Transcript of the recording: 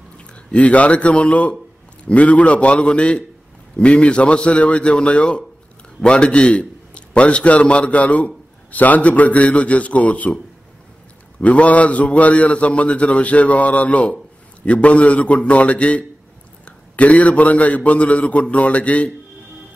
ఈ కార్యక్రమంలో మీరు కూడా పాల్గొని మీ మీ సమస్యలు ఏవైతే ఉన్నాయో వాటికి పరిష్కార మార్గాలు, శాంతి ప్రక్రియలు చేసుకోవచ్చు. వివాహ శుభకార్యాలకు సంబంధించిన విషయ వ్యవహారాల్లో ఇబ్బందులు ఎదుర్కొంటున్న వాళ్ళకి, కెరియర్ పరంగా ఇబ్బందులు ఎదుర్కొంటున్న వాళ్ళకి.